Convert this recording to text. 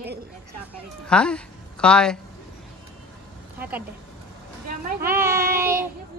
हाँ, काय? हाय कर दे। हाय।